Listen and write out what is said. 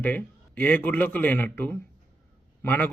అంటే ఏ గుళ్ళకు లేనట్టు మన.